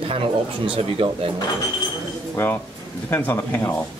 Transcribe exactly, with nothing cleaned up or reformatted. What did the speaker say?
Panel options have you got then? Well, it depends on the panel.